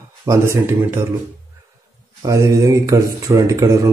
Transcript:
100 సెంటీమీటర్లు. అదేవిధంగా ఇక్కడ చూడండి, ఇక్కడ రెండు.